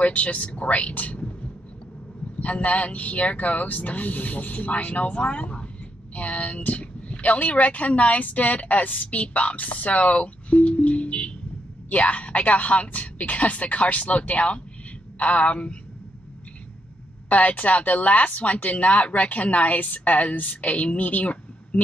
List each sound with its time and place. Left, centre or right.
0.1 s speech: left
2.4 s a woman's voice: left
17.3 s speech: left